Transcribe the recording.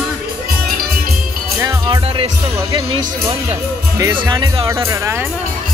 यहाँ अर्डर यस्तो भयो कि मिस भयो नि त, भेज खानेको अर्डरहरू आएन।